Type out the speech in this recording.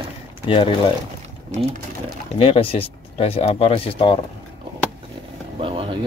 Ya, relay. Ini juga. Ini resistor. Oke, bawah lagi.